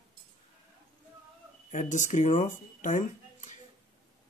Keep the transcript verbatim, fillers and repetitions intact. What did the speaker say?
At the screen off time.